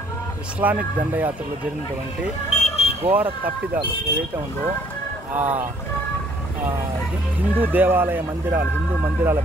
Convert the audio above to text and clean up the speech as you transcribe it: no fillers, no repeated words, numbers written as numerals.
Islamic దండయాత్రలో జరిగినటువంటి ఘోర తప్పిదాలు ఏదైతే ఉందో ఆ హిందూ దేవాలయ మందిరాలు, హిందూ మందిరాల.